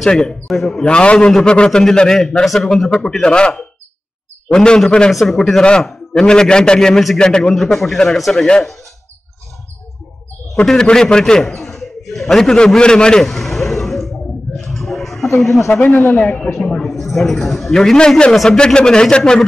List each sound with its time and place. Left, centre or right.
0.0 s a man's voice: centre
10.5 s a man's voice: centre
12.5 s a sound: centre
15.2 s speech: left
15.8 s speech: left
16.2 s speech: centre
16.8 s a man's voice: centre
18.3 s a man's voice: centre